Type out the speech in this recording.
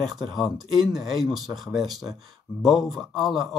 Rechterhand in de hemelse gewesten, boven alle.